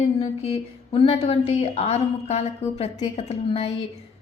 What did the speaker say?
ఉన్నటువంటి 6 ముఖాలకు ప్రత్యేకతలు ఉన్నాయి.